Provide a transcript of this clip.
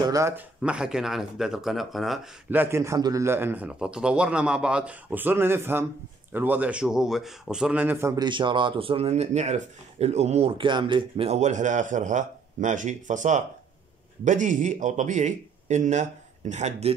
شغلات ما حكينا عنها في بداية القناة، لكن الحمد لله ان إحنا تطورنا مع بعض وصرنا نفهم الوضع شو هو، وصرنا نفهم بالاشارات، وصرنا نعرف الأمور كاملة من أولها لاخرها، ماشي. فصار بديهي أو طبيعي ان نحدد.